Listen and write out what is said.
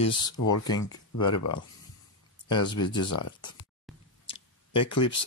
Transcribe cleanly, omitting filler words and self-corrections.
Is working very well, as we desired. Eclipse.